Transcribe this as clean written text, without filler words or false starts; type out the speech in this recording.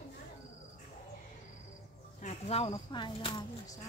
Hạt rau nó phai ra chứ sao.